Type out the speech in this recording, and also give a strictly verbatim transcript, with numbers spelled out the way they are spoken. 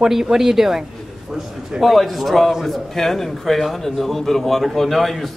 What are you, what are you doing? Well, I just draw with pen and crayon and a little bit of watercolor. Now I use